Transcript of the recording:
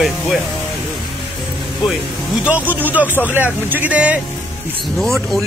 पळय पळय, उदकूच उदक सगल्याक. म्हणजे कितें, it's not only.